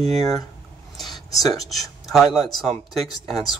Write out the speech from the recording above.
Here, search, highlight some text and